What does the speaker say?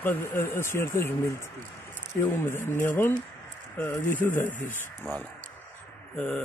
Ad s-yerr tajmilt i umdan nniḍen di tudert-is. Voilà.